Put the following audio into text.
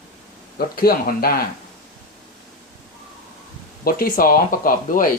รถเครื่อง Honda บทที่ 2 ประกอบด้วย